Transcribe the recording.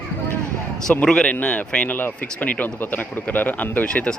So Murugar என்ன ஃபைனலாக fix பண்ணிட்டு வந்து பார்த்தோன்னா கொடுக்குறாரு, அந்த விஷயத்தை.